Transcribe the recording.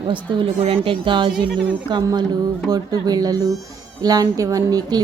వస్తువులు కూడా, అంటే గాజులు, కమ్మలు, బొట్టు బిళ్ళలు ఇలాంటివన్నీ.